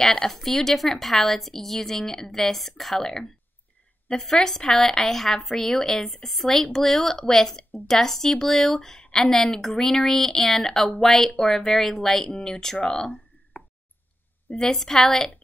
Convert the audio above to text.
At a few different palettes using this color. The first palette I have for you is slate blue with dusty blue and then greenery and a white or a very light neutral. This palette